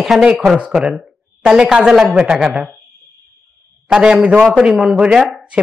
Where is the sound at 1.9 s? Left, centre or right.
Centre.